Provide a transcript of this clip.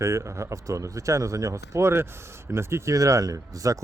авто. Ну, звичайно, за нього спори. І наскільки він реальний.